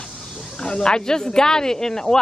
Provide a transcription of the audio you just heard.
I just got it in, well,